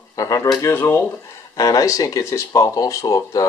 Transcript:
100 years old, and I think it is part also of the